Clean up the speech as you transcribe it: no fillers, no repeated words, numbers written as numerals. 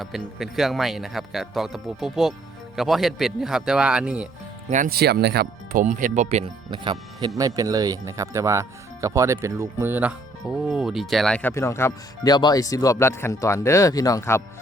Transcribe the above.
เป็นเครื่องใหม่นะครับกับตอกตะปูโป๊กๆก็เพราะเฮ็ดเป็ดนะครับ แต่ว่าอันนี้งานเชื่อมนะครับ ผมเฮ็ดบ่เป็นนะครับเฮ็ดไม่เป็นเลยนะครับ แต่ว่าก็พอได้เป็นลูกมือเนาะโอ้ดีใจหลายครับพี่น้องครับเดี๋ยวบ่าวเอกสิรวบรัดขั้นตอนเด้อพี่น้องครับ